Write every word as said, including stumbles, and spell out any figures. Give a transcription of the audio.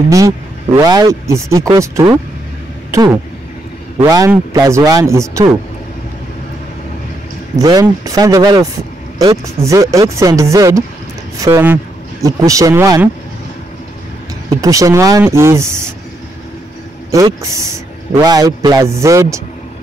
Be y is equals to two. one plus one is two. Then to find the value of x, z, x and z from equation one. Equation one is x y plus z.